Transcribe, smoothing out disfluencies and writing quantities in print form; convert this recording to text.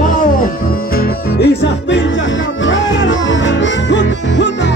Y esas pinchas camperas.